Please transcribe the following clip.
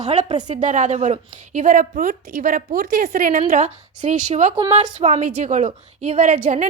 ಬಹಳ ಪ್ರಸಿದ್ಧರಾದವರು. ಇವರ ಪೂರ್ತಿ ಹೆಸರೇನಂದ್ರೆ ಶ್ರೀ ಶಿವಕುಮಾರ್ ಸ್ವಾಮೀಜಿಗಳು. ಇವರ ಜನನ.